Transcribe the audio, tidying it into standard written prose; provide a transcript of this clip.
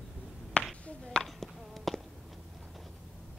Go bed.